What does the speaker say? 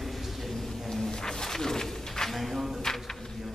Interested in it too, and I know that there's going to be a